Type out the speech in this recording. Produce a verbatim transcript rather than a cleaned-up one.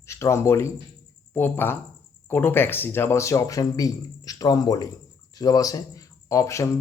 સ્ટ્રોમ્બોલી, પોપા, કોટોપેક્સી. જવાબ આવશે option B, સ્ટ્રોમ્બોલી. શું જવાબ આવશે? ઓપ્શન.